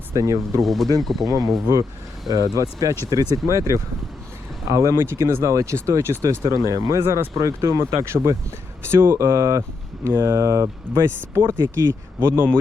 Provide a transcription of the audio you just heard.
Відстані в другому будинку, по-моєму, в 25 чи 30 метрів. Але ми тільки не знали, чи з тої, чи з тої сторони. Ми зараз проєктуємо так, щоб весь спорт, який в одному.